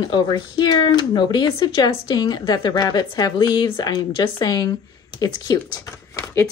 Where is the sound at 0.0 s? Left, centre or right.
Centre.